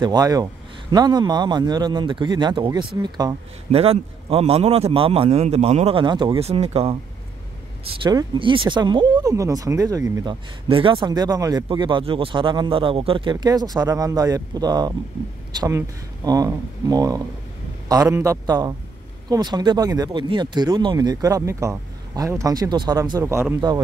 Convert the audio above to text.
와요. 나는 마음 안 열었는데 그게 내한테 오겠습니까? 내가 마누라한테 마음 안 열었는데 마누라가 내한테 오겠습니까? 이 세상 모든 거는 상대적입니다. 내가 상대방을 예쁘게 봐주고 사랑한다라고 그렇게 계속 사랑한다, 예쁘다, 참 뭐 아름답다. 그러면 상대방이 내보고 니는 더러운 놈이네 그랍니까? 아유, 당신도 사랑스럽고 아름다워.